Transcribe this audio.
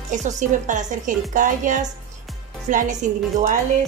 Estos sirven para hacer jericallas, flanes individuales.